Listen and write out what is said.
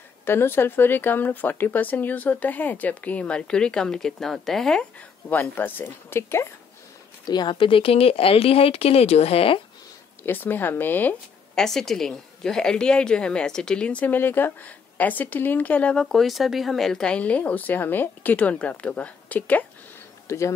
तनु sulphuric अम्ल 40% use होता है, जबकि मर्क्यूरिक अम्ल कितना होता है, 1%। ठीक है, तो यहाँ पे देखेंगे एल्डिहाइड के लिए जो है इसमें हमें एसिटिलीन जो है, एल्डिहाइड जो है हमें एसिटिलीन से मिलेगा। एसिटिलीन के अलावा कोई सा भी हम एल्काइन लें उससे हमें कीटोन प्राप्त होगा। ठीक है, तो जब हम